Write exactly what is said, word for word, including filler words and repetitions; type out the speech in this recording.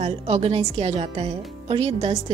Organise किया जाता है और ये दस।